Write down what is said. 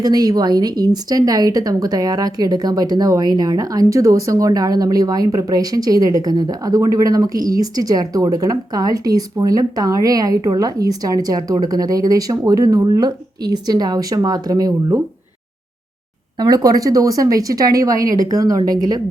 ഈ wine instant ആയിട്ട് നമുക്ക് തയ്യാറാക്കി എടുക്കാൻ പറ്റുന്ന വൈനാണ്. 5 ദിവസം കൊണ്ടാണ് നമ്മൾ ഈ വൈൻ പ്രിപ്പറേഷൻ ചെയ്തെടുക്കുന്നത്. അതുകൊണ്ട് ഇവിടെ നമുക്ക് ഈസ്റ്റ് ചേർത്ത് കൊടുക്കണം. 1/4 ടീസ്പൂണിലും താഴെയായിട്ടുള്ള ഈസ്റ്റാണ് ചേർത്ത് കൊടുക്കുന്നത്. ഏകദേശം ഒരു നുള്ള് ഈസ്റ്റിന്റെ ആവശ്യം മാത്രമേ ഉള്ളൂ. നമ്മൾ കുറച്ച് ദിവസം വെച്ചിട്ടാണ് ഈ വൈൻ എടുക്കുന്നുണ്ടെങ്കിൽ.